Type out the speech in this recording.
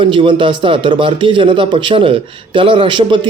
जिवंत असता तर भारतीय जनता पक्षानं त्याला राष्ट्रपती.